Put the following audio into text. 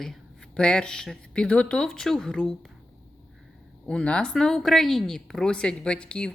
Вперше в підготовчу групу у нас на Україні просять батьків.